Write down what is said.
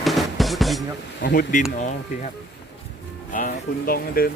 มุดดินครับ อ๋อมุดดินอ๋อโอเคครับ คุณลองเดิน